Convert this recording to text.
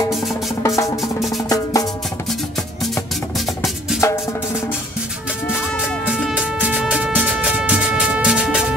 (no speech)